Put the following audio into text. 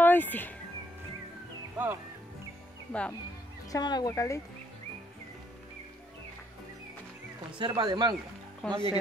Ay, sí. Vamos. Vamos. Echamos la guacalita. Conserva de mango. No había que